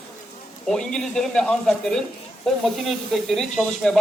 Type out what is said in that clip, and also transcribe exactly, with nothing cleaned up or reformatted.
O İngilizlerin ve Anzakların o makineli tüfekleri çalışmaya.